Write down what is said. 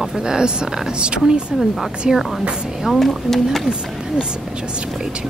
For this, it's 27 bucks here on sale. I mean, that is just way too